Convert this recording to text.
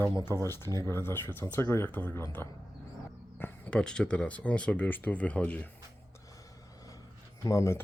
Montować tylniego LEDa świecącego, jak to wygląda. Patrzcie teraz, on sobie już tu wychodzi. Mamy.